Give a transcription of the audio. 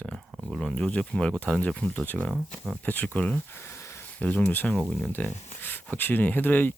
물론 이 제품 말고 다른 제품들도 제가 페츠 거를 여러 종류 사용하고 있는데 확실히 헤드라이트.